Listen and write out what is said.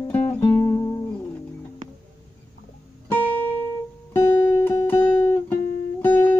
(no speech)